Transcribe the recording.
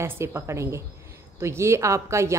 ऐसे पकड़ेंगे। तो ये आपका।